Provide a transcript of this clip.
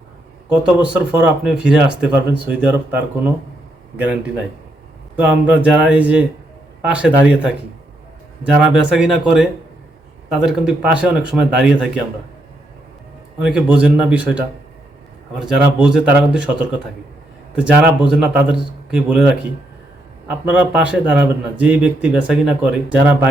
কত বছর পর আপনি ফিরে আসতে পারবেন সৌদি আরব, তার কোনো গ্যারান্টি নাই। তো আমরা যারা এই যে পাশে দাঁড়িয়ে থাকি, যারা বেচাকিনা করে তাদের কিন্তু পাশে অনেক সময় দাঁড়িয়ে থাকি আমরা। অনেকে বোঝেন না বিষয়টা, আবার যারা বোঝে তারা কিন্তু সতর্ক থাকে। তো যারা বোঝেন না তাদেরকে বলে রাখি, আপনারা পাশে দাঁড়াবেন না। যেই ব্যক্তি বেচাকিনা করে, যারা।